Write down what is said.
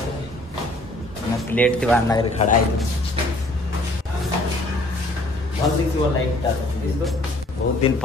ମାନେ ପ୍ଲେଟ୍ ଥିବା ଏନ୍ତା କରି ଖାଡ଼ା ହେଇଥିବା। ଭଲ୍ ଦିଶିବ ଲାଇଟ୍ଟା, ବହୁତ ଦିନ।